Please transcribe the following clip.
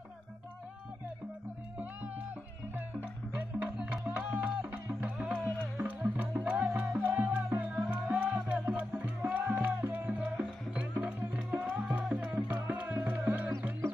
(no speech)